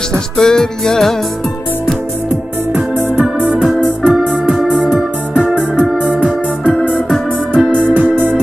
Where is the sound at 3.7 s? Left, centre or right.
Centre.